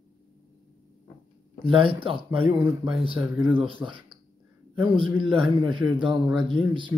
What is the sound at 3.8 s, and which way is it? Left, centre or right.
Speech, centre.